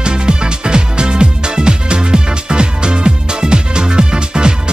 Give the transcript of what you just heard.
(no speech)